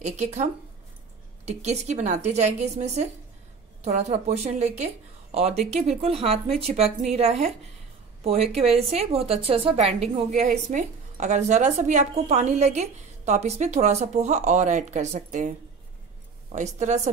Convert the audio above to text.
एक एक हम टिक्की इसकी बनाते जाएंगे, इसमें से थोड़ा थोड़ा पोर्शन लेके। और देखिए बिल्कुल हाथ में चिपक नहीं रहा है, पोहे की वजह से बहुत अच्छा सा बैंडिंग हो गया है इसमें। अगर ज़रा सा भी आपको पानी लगे तो आप इसमें थोड़ा सा पोहा और ऐड कर सकते हैं। और इस तरह से।